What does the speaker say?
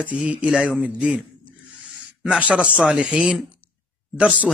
إلى يوم الدين. معشر الصالحين، درس.